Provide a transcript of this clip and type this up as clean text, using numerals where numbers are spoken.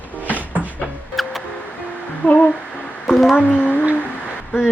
Good morning.